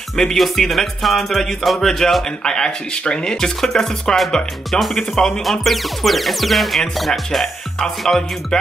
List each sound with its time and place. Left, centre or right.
0.1 s music: centre
4.6 s speech: centre
7.0 s music: centre